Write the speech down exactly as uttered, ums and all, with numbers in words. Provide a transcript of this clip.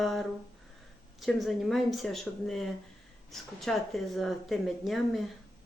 Чим займаємося, щоб не скучати за тими днями.